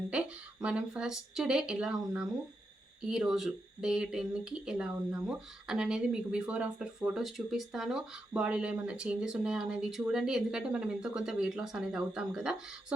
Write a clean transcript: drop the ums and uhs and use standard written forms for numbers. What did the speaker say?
అంటే మనం first day ఎలా ఉన్నాము, ఈరోజు డే 10కి ఎలా ఉన్నాము అని అనేది మీకు before after photos చూపిస్తాను. బాడీలో ఏమన్నా చేంజెస్ ఉన్నాయా అనేది చూడండి. ఎందుకంటే మనం ఎంతో కొంత వెయిట్ లాస్ అనేది అవుతాం కదా. సో